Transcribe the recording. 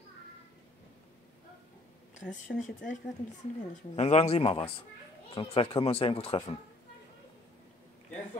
30 finde ich jetzt ehrlich gesagt ein bisschen wenig. Dann sagen Sie mal was. Dann vielleicht können wir uns ja irgendwo treffen.